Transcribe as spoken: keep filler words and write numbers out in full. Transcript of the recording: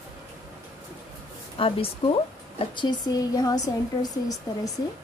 अब इसको अच्छे से यहाँ सेंटर से इस तरह से।